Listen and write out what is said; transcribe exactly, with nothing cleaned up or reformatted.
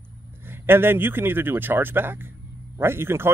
And then you can either do a chargeback, right? You can call